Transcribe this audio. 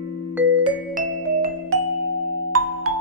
(no speech)